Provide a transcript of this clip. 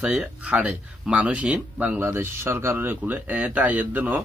Haçe. Manúic iín Bangladec sorkaror ekule eéñte aiyér de no.